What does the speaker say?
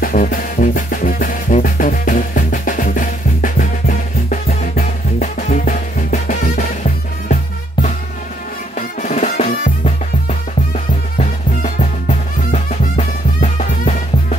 (no speech)